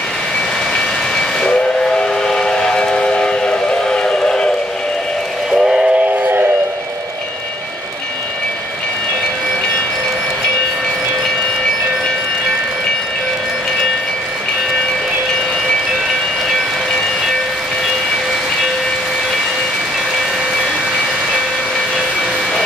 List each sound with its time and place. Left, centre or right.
1.4 s train: centre
5.5 s train: centre
5.9 s train: right